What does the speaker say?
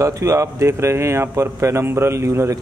साथियों आप देख रहे हैं यहाँ पर पेनम्ब्रल ल्यूनर।